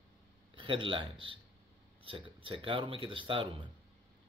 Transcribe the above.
Headlines. Τσεκάρουμε και τεστάρουμε.